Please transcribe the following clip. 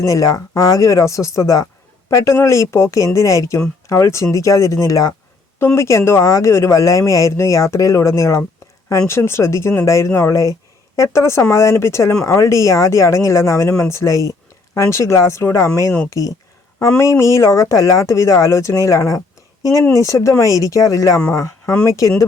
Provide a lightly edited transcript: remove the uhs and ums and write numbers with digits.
ആകെ ഒരു അസ്വസ്ഥത. പെട്ടെന്നുള്ള ഈ പോക്ക് എന്തിനായിരിക്കും? അവൾ ചിന്തിക്കാതിരുന്നില്ല. തുമ്പിക്കെന്തോ ആകെ ഒരു വല്ലായ്മയായിരുന്നു യാത്രയിലുടനീളം. അൻഷും ശ്രദ്ധിക്കുന്നുണ്ടായിരുന്നു അവളെ. എത്ര സമാധാനിപ്പിച്ചാലും അവളുടെ ഈ ആദി അടങ്ങില്ലെന്ന് അവനും മനസ്സിലായി. അൻഷ് ഗ്ലാസ്സിലൂടെ അമ്മയെ നോക്കി. അമ്മയും ഈ ലോകത്തല്ലാത്ത വിധ ആലോചനയിലാണ്. ഇങ്ങനെ നിശബ്ദമായി ഇരിക്കാറില്ല അമ്മ. അമ്മയ്ക്ക് എന്ത്